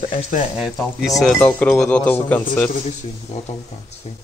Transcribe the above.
Esta é a tal coroa. Isso é a tal coroa do autoblocante, certo? Sim, do autoblocante, sim.